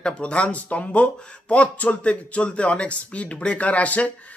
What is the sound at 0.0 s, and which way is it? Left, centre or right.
Speech, left.